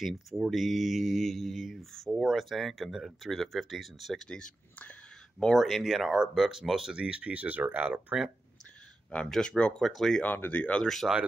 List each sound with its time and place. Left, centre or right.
0.0 s speech: centre
4.2 s speech: centre
5.4 s speech: centre
6.9 s speech: right
8.1 s speech: centre
9.4 s speech: left
9.8 s speech: centre
10.2 s speech: left
10.8 s speech: centre